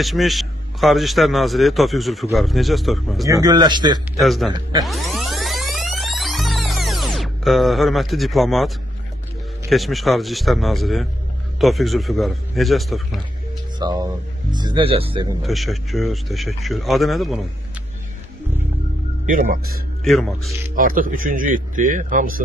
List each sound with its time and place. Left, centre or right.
0.0 s a man's voice: centre
3.3 s speech: centre
4.2 s a man's voice: centre
4.8 s music: centre
9.7 s a man's voice: centre
13.7 s speech: centre
15.4 s a man's voice: centre
19.2 s speech: right
20.1 s a man's voice: centre
20.7 s speech: right